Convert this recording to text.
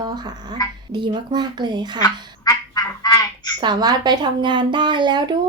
ค่ะ ดีมากๆเลยค่ะ สามารถไปทำงานได้แล้วด้